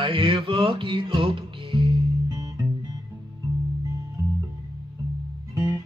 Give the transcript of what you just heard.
I ever get up again?